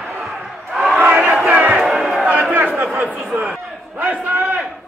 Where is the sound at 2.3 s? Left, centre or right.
Right.